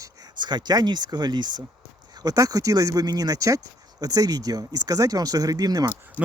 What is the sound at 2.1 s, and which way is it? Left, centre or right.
Speech, right.